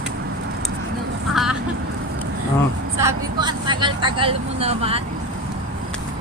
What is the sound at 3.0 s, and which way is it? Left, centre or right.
Speech, centre.